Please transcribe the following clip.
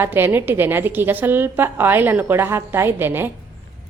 ಪಾತ್ರೆಯನ್ನು ಇಟ್ಟಿದ್ದೇನೆ. ಅದಕ್ಕೀಗ ಸ್ವಲ್ಪ ಆಯಿಲನ್ನು ಕೂಡ ಹಾಕ್ತಾ ಇದ್ದೇನೆ.